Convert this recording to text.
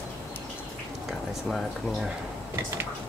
កាត់ឲ្យស្មើគ្នា។